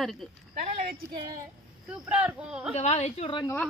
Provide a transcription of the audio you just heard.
இருக்கு. தலையில வச்சுக்க, சூப்பரா இருக்கும். இங்க வா, வச்சு விடுறேன், இங்க வா.